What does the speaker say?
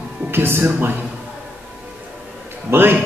o que é ser mãe. Mãe.